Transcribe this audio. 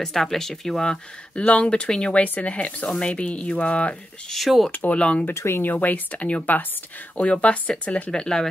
Establish if you are long between your waist and the hips, or maybe you are short or long between your waist and your bust, or your bust sits a little bit lower.